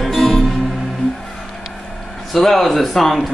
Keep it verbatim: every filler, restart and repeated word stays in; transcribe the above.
So that was a song to